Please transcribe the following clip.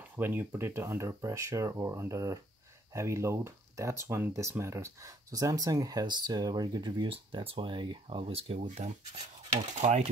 When you put it under pressure or under heavy load, that's when this matters. So Samsung has very good reviews. That's why I always go with them, or try to.